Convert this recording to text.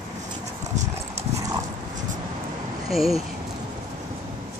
Hey.